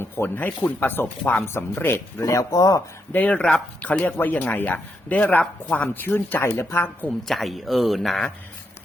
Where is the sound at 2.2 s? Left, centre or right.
Left.